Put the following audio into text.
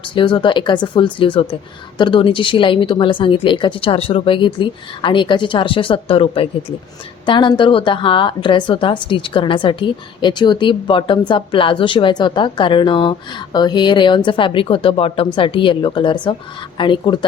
Sleeves होतं, एकाचं फुल sleeves होते. तर दोन्हीची शिलाई मी तुम्हाला सांगितली, एकाची 400 रुपये घेतली आणि एकाची 470 रुपये घेतली. त्यानंतर होता हा ड्रेस होता स्टिच करण्यासाठी. याची होती बॉटमचा प्लाझो शिवायचा होता, कारण हे रेयॉनचं फॅब्रिक होतं बॉटमसाठी येल्लो कलरचं आणि कुर्ता.